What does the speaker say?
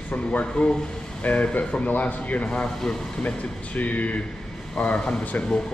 From the word go, but from the last year and a half we've committed to our 100% local.